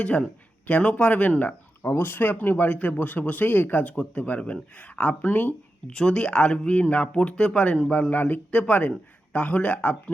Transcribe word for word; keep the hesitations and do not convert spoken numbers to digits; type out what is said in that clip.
যান। কেন পারবেন না? অবশ্যই আপনি বাড়িতে বসে বসেই এই কাজ করতে পারবেন। আপনি যদি আরবি না পড়তে পারেন বা না লিখতে পারেন, তাহলে আপনি।